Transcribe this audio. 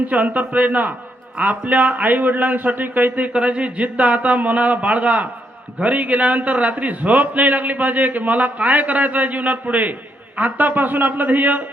अंतर्प्रेरणा, आपल्या आई वडिलांसाठी काहीतरी करायची जिद्द आता मनाला बाळगा. घरी गेल्यानंतर रात्री झोप नाही लागली पाहिजे की मला काय करायचं आहे जीवनात पुढे. आतापासून आपलं ध्येय.